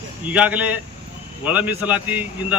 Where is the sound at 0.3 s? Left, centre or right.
Centre.